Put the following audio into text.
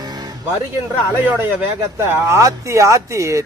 வருகின்ற அலையோடைய வேகத்தை ஆத்தி ஆத்தி.